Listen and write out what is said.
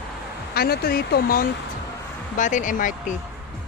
Ano to dito? Mountbatten MRT.